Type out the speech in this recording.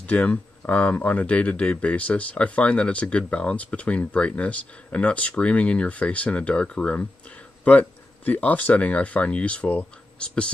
Dim on a day-to-day basis. I find that it's a good balance between brightness and not screaming in your face in a dark room. But the offsetting I find useful, specifically.